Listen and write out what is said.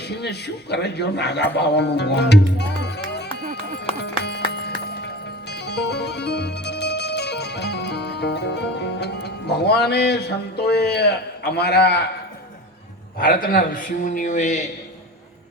બેસીને શું કરે જો નાગા બાવાનું ગોમ? ભગવાને, સંતોએ, અમારા ભારતના ઋષિમુનિઓએ.